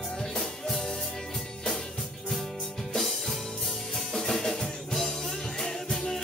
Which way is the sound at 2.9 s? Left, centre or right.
Centre.